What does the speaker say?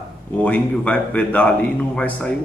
O O-ring vai vedar ali e não vai sair.